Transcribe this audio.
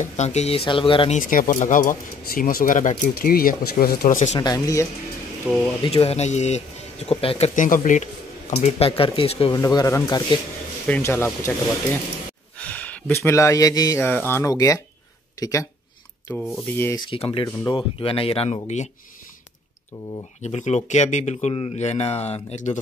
ताकि ये सेल वगैरह नहीं इसके ऊपर लगा हुआ, सीमोस वगैरह बैटरी उतरी हुई है, उसकी वजह से थोड़ा सा इसने टाइम लिया है। तो अभी जो है ना ये इसको पैक करते हैं, कंप्लीट पैक करके इसको विंडो वगैरह रन करके फिर इंशाल्लाह आपको चेक करवाते हैं। बिस्मिल्लाह, ये जी ऑन हो गया है, ठीक है। तो अभी ये इसकी कंप्लीट विंडो जो है ना ये रन हो गई है, तो ये बिल्कुल ओके है अभी, बिल्कुल जो है ना एक दो।